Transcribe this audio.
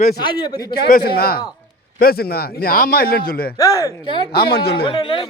பேசு. பேசுண்ணா, பேசுண்ணா. நீ ஆமா இல்லைன்னு சொல்லு. ஆமான்னு சொல்லு.